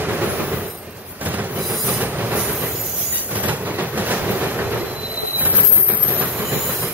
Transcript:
(no speech)